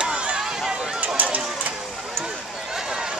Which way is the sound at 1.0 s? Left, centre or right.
Right.